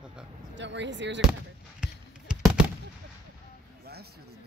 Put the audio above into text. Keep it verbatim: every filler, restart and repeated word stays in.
Don't worry, his ears are covered. Last year they